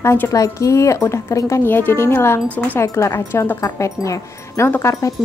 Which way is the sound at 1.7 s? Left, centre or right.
Left.